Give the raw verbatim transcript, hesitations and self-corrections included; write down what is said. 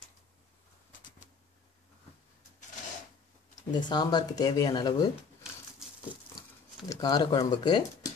இந்த சாம்பாருக்கு தேவையான அளவு, இந்த காரக்குழம்புக்கு.